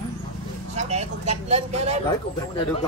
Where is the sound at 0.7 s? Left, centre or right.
Right.